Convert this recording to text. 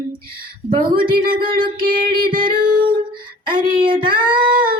ಬಹುದಿನಗಳು ಕೇಳಿದರು ಅರಿಯದ.